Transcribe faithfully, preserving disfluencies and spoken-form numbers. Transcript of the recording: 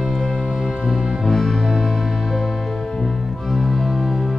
(no speech)